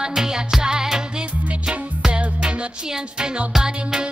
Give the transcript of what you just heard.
Me a child, this me true self. Me no change for nobody. Me.